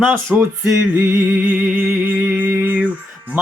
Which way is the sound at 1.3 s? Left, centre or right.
Centre.